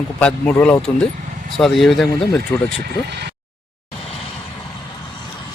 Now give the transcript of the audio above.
13 రోజులు అవుతుంది. సో అది ఏ విధంగా ఉందో మీరు చూడొచ్చు ఇప్పుడు.